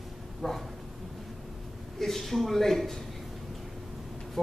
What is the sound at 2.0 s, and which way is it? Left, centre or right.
Speech, centre.